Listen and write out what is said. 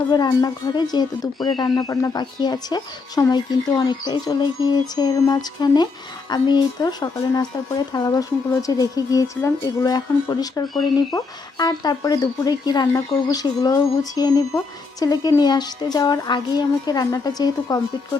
হবে রান্নাঘরে, যেহেতু দুপুরে রান্না বান্না বাকি আছে, সময় কিন্তু অনেকটাই চলে গিয়েছে এর মাঝখানে। আমি এই তো সকালে নাস্তার পরে থালা বাসনগুলো যে রেখে গিয়েছিলাম এগুলো এখন পরিষ্কার করে নিব, আর তারপরে দুপুরে কি রান্না করব সেগুলোও গুছিয়ে নিব। ছেলেকে নিয়ে আসতে যাওয়ার আগেই আমাকে রান্নাটা যেহেতু কমপ্লিট করতে